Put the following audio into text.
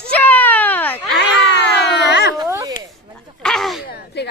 Shoot!